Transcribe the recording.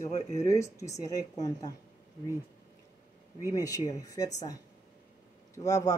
Serais heureuse, tu serais content. Oui. Oui, mes chéris, faites ça. Tu vas voir.